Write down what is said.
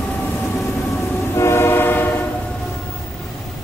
(no speech)